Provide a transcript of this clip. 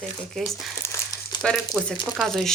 Як якийсь перекусик. Показую.